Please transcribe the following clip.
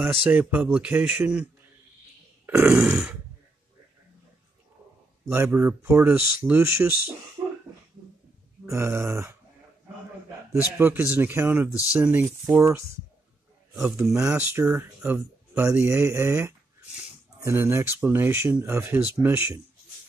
Class A publication, Liber Portus Lucis. This book is an account of the sending forth of the Master by the AA and an explanation of his mission.